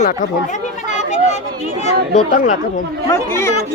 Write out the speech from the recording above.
หลักครับผม เดี๋ยวพี่มนาเป็นอะไรเมื่อกี้เนี่ย โดดตั้งหลักครับผม เมื่อกี้